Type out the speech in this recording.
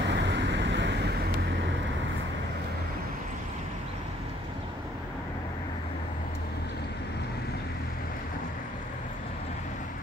(no speech)